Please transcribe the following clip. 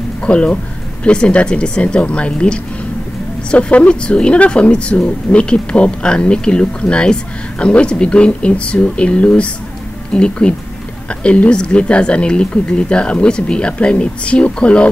Color, placing that in the center of my lid. So in order for me to make it pop and make it look nice, I'm going to be going into a loose liquid, a loose glitters and a liquid glitter. I'm going to be applying a teal color.